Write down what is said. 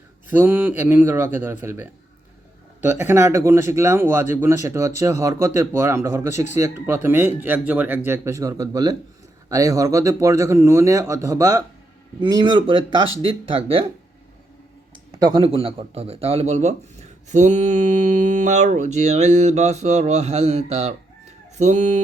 Sum এ মিমকে রকে ধরে ফেলবে। তো এখানে আরেকটা গুণা শিখলাম, ওয়াজিব গুণা, সেটা হচ্ছে হরকতের পর আমরা হরকত শিখছি একটু প্রথমে এক জবর এক যে এক পেশ হরকত বলে। আর এই হরকতের পর যখন নুনে অথবা মিমের উপরে তাসদিদ থাকবে তখনই গুণা করতে হবে। তাহলে বলবো সুম্মারজিউল বাসর হাল তার। সুম।